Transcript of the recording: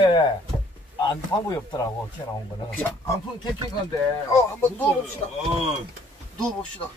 안 방법이 없더라고, 튀어나온 거는. 안푼 캠핑카인데. 한번 누워봅시다. 누워봅시다.